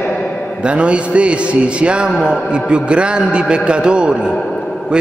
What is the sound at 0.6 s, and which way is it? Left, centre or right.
Mantra, centre.